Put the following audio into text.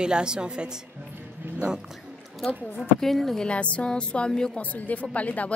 Relation en fait. Donc pour vous, pour qu'une relation soit mieux consolidée, il faut parler d'abord.